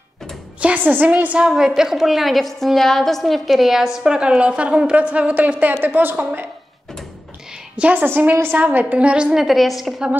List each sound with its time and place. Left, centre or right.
0.6 s a woman's voice: right
1.8 s a woman's voice: centre; by 6.4 s right
7.7 s a woman's voice: centre
8.0 s a woman's voice: right; by 10.1 s centre